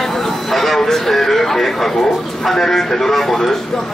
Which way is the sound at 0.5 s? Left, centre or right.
Centre.